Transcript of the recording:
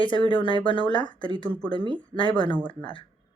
याचा व्हिडिओ नाही बनवला तर इथून पुढं मी नाही बनवणार.